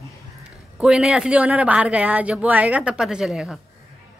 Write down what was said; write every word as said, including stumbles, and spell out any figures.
कोई नहीं, असली ओनर बाहर गया, जब वो आएगा तब पता चलेगा।